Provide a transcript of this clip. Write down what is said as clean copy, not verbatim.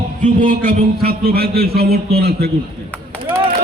যুবক এবং ছাত্র ভাইদের সমর্থন আশা করছি।